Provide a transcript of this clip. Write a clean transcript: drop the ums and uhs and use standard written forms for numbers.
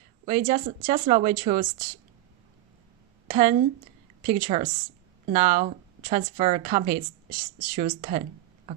We just now we chose 10 pictures. Now transfer complete shoes 10.